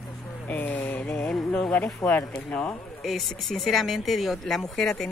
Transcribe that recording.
De lugares fuertes, ¿no? Sinceramente, digo, la mujer ha tenido